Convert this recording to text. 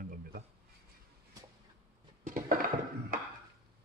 겁니다.